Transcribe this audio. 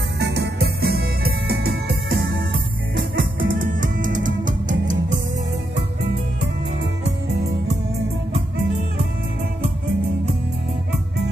(no speech)